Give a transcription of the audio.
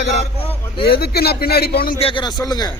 எதுக்கு நான் பின்னாடி போகணும்னு கேக்குறேன், சொல்லுங்க.